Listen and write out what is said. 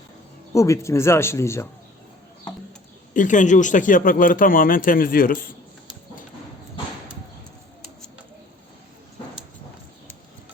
Bu bitkimizi aşılayacağım. İlk önce uçtaki yaprakları tamamen temizliyoruz.